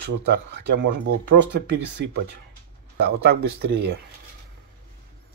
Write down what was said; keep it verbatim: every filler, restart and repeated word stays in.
Вот так. Хотя можно было просто пересыпать. Да, вот так быстрее.